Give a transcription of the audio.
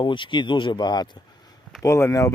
Павучки дуже багато. Поле не.